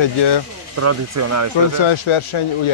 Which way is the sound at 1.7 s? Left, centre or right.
Left.